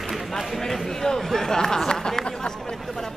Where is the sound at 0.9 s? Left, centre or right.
Centre.